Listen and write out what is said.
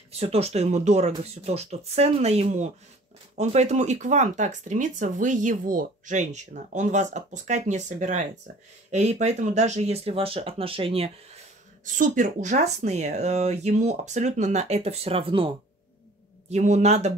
Все то, что ему дорого, все то, что ценно ему. Он поэтому и к вам так стремится, вы его женщина. Он вас отпускать не собирается. И поэтому даже если ваши отношения супер ужасные, ему абсолютно на это все равно. Ему надо